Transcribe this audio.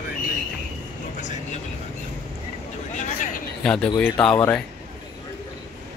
यहाँ देखो ये टावर है।